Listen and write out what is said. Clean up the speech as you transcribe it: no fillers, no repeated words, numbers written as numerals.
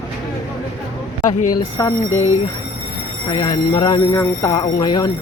Dahil Sunday, ayan, maraming ang tao ngayon.